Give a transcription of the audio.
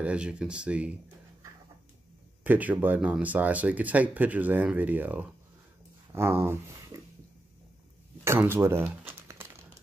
As you can see, picture button on the side, so you can take pictures and video. Comes with a